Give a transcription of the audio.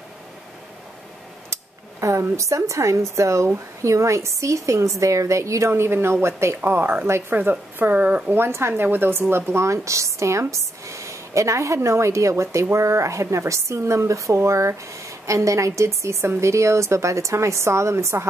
Sometimes, though, you might see things there that you don't even know what they are. Like for one time there were those LaBlanche stamps, and I had no idea what they were. I had never seen them before. And then I did see some videos, but by the time I saw them and saw how